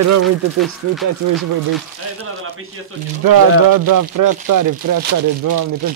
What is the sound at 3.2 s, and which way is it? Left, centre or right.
Speech, right.